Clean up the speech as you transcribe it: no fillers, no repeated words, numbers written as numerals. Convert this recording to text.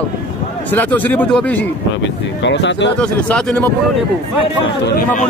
100.000 dua biji. Dua biji. Kalau satu? 100.000, 150.000. 150.